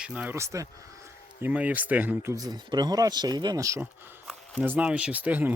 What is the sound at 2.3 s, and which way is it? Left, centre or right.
Speech, right.